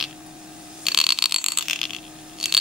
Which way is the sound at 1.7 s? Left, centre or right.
Centre.